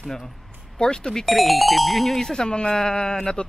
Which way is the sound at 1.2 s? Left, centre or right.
Centre.